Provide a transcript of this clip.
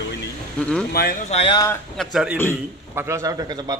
Ini. Kemarin itu saya ngejar ini, padahal saya udah kecepatan.